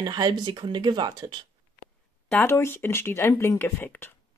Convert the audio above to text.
Eine halbe Sekunde gewartet. Dadurch entsteht ein Blinkeffekt.